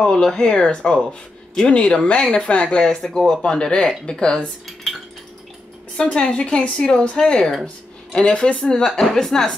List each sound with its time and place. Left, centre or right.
0.0 s speech: centre
5.9 s a woman's voice: centre